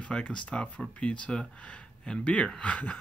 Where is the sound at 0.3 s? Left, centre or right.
Left.